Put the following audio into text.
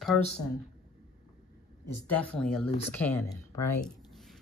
Person is definitely a loose cannon, right?